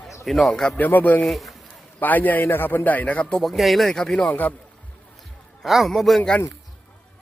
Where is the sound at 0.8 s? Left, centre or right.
Left.